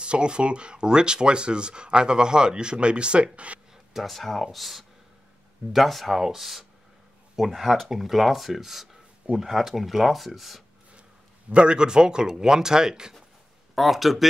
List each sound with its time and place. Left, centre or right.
0.0 s speech: right
3.7 s speech: centre
11.5 s speech: right
13.7 s speech: centre